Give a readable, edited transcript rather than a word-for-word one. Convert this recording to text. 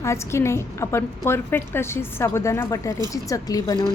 आज की नाही आपण परफेक्ट अशी साबुदाणा बटाट्याची चकली बनवणार.